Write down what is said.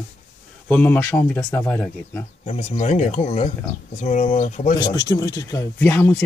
Wollen wir mal schauen, wie das da weitergeht, ne? Da müssen wir mal hingehen, gucken, ne? Ja. Müssen wir da mal vorbeifahren. Das ist bestimmt richtig geil. Wir haben uns